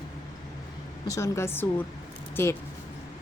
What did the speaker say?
มาชนกับสูตร 7